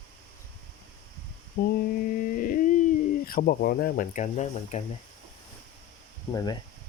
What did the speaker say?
อุ๊ยเขาบอกเราหน้าเหมือนกันหน้าเหมือนกันไหม เหมือนไหม